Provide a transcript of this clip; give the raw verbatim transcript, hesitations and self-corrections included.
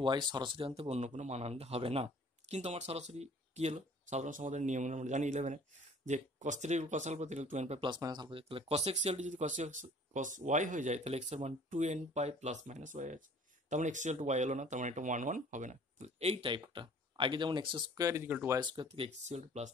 Y সরাসরি আনতে হবে, অন্য কোনো মান আনলে হবে না। কিন্তু আমার সরাসরি কী এলো? সাধারণ সমাধান নিয়ম আমরা জানি ইলেভেনে যে cos theta cos alpha তাহলে two n pi plus minus alpha। তাহলে cos x equal যদি কস কস ওয়াই হয়ে যায়, তাহলে এক্স এর মান two n pi plus minus y আছে। তার মানে x equal to Y এলো না, তার মানে এটা ওয়ান ওয়ান হবে না। তাহলে এই টাইপটা আগে যেমন x square is equal to y square থেকে x equal to plus.